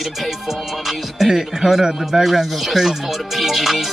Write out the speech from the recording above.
Hey, hold up, the background go crazy.